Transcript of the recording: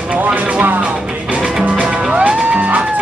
Morning while making around.